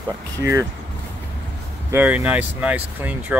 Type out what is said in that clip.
Back here, very nice, nice clean truck.